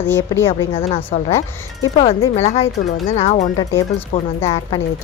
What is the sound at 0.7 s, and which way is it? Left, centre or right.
Speech, left.